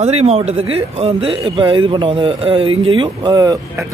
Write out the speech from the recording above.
மதுரை மாவட்டத்துக்கு வந்து இப்போ இது பண்ண வந்து இங்கேயும்.